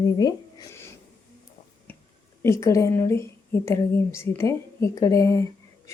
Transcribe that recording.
ಈ ಕಡೆ ನೋಡಿ, ಈ ಥರ ಗೇಮ್ಸ್ ಇದೆ. ಈ ಕಡೆ.